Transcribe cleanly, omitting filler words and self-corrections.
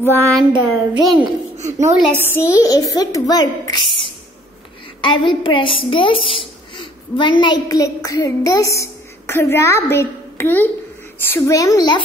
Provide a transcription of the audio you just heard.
Wanderin. Now let's see if it works. I will press this. When I click this crab, it will swim left.